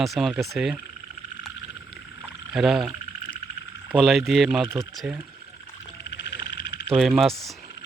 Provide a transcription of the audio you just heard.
আছে আমার কাছে, এরা পলাই দিয়ে মাছ ধরছে। তো এই মাছ।